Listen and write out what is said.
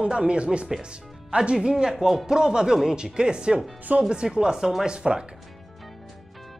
Da mesma espécie. Adivinha qual provavelmente cresceu sob circulação mais fraca?